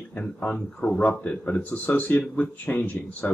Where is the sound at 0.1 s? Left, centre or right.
Centre.